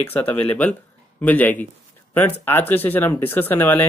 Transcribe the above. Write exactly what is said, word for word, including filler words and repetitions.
एक साथ अवेलेबल मिल जाएगी। फ्रेंड्स, आज के सेशन हम डिस्कस करने वाले हैं।